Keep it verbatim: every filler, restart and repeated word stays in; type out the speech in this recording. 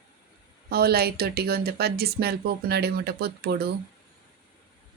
ಅವ್ಲ ಐತೊಟ್ಟಿಗೆ ಒಂತೆ ಪಜ್ಜಿ ಸ್ಮೆಲ್ ಪೋಪುನಡೆ ಮುಟ ಪೊತ್ಪೊಡು.